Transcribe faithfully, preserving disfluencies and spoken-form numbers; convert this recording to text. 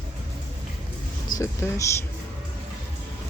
Це теж.